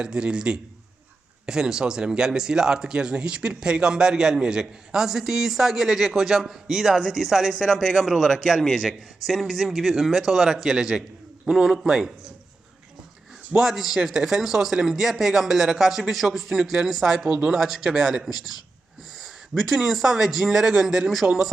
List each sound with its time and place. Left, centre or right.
0.0 s speech: centre
13.6 s speech: centre
19.5 s speech: centre